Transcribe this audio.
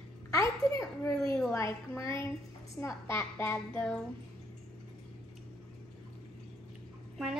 I didn't really like mine. It's not that bad though. Mine